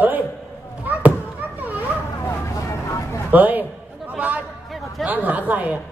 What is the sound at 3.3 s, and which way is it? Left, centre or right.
Speech, right.